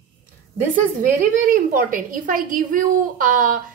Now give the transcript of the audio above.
This is very, very important. If I give you a